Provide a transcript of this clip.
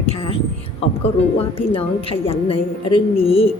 คะหอมก็รู้ว่าพี่น้องขยันในเรื่องนี้